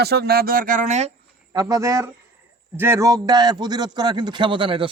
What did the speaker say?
কীটনাশক না দেওয়ার কারণে আপনাদের যে রোগটা এর প্রতিরোধ করার কিন্তু ক্ষমতা নাই।